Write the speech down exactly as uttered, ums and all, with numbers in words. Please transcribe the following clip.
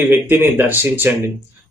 వ్యక్తిని దర్శించండి.